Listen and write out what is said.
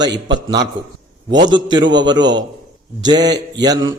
24. ಓದುತ್ತಿರುವವರು JN.